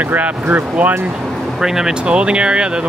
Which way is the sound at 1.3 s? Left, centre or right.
Centre.